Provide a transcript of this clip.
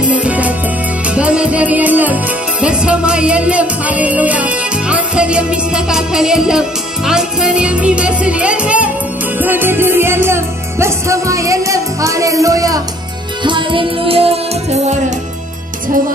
እንዳንተ በምድር የለም፣ በሰማይ የለም። ሃሌሉያ። አንተን የሚስተካከል የለም። አንተን የሚመስል የለም። በምድር የለም፣ በሰማይ የለም። ሃሌሉያ፣ ሃሌሉያ። ተባረክ።